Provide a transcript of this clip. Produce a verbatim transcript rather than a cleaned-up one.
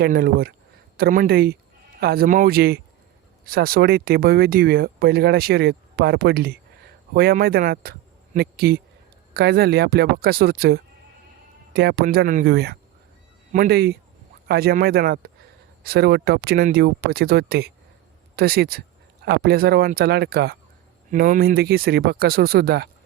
चॅनलवर. तर मंडळी, आज मौजे सासवड येथे भव्य दिव्य बैलगाडा शर्यत पार पडली व या मैदानात नक्की काय झाले आपल्या बकासूरचं ते आपण जाणून घेऊया. मंडळी, आज या मैदानात सर्व टॉपचे नंदी उपस्थित होते. तसेच आपल्या सर्वांचा लाडका नवम हिंद केसरी बकासूरसुद्धा.